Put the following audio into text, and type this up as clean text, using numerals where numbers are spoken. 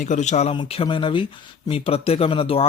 చాలా ముఖ్యమైనవి. మీ ప్రత్యేకమైన దుఆ.